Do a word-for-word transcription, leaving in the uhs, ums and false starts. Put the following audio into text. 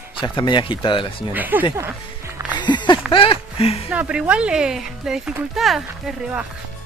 Ya está media agitada la señora. No, pero igual eh, la dificultad es re baja.